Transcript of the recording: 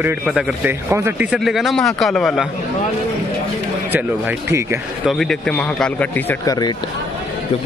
Rate पता करते हैं। कौन सा टी शर्ट लेगा ना महाकाल वाला? चलो भाई ठीक है, तो अभी देखते हैं महाकाल का टी शर्ट का रेट, क्योंकि।